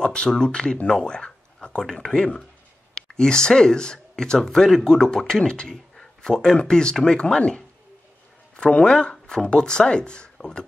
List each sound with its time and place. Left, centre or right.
0.0 s speech: centre